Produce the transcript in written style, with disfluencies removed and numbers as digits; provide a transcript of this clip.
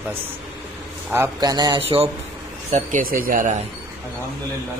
बस आपका नया शॉप सब कैसे जा रहा है? अल्हम्दुलिल्लाह।